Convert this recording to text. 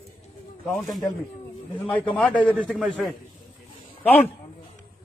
Count and tell me. This is my command as a district magistrate. Count.